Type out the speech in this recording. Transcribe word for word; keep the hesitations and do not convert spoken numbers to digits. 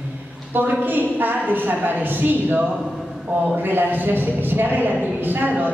¿Por qué ha desaparecido o se ha relativizado?